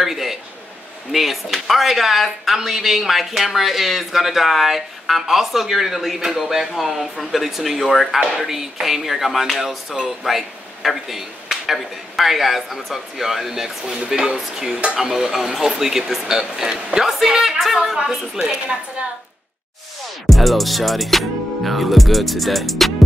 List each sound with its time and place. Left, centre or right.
0.0 s a sound: centre
1.1 s speech: centre
8.4 s a woman's voice: centre
20.2 s music: centre